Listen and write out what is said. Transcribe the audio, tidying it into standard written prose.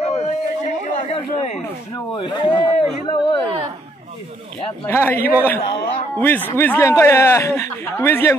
Hai, ibo Wiz gang ko ya. Wiz gang.